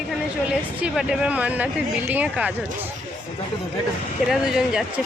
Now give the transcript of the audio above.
এখানে চলে এসেছি, বাট এবার মান্নাতের বিল্ডিংয়ে কাজ হচ্ছে। এরা দুজন যাচ্ছে।